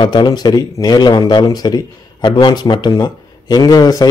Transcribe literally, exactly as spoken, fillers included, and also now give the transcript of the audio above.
பார்த்தாலும் சரி, நேரில் வந்தாலும் சரி, அட்வான்ஸ் மட்டும்தான். எங்கள் சைட்.